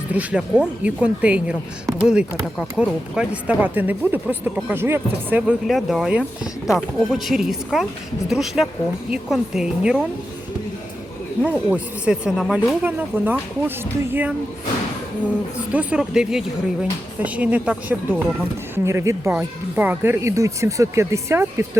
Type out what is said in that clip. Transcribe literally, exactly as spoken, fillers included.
З друшляком і контейнером. Велика така коробка. Діставати не буду, просто покажу, як це все виглядає. Так, овочерізка з друшляком і контейнером. Ну, ось, все це намальовано, вона коштує сто сорок дев'ять гривень. Та ще й не так, щоб дорого. Від Багер ідуть сімсот п'ятдесят, півтори.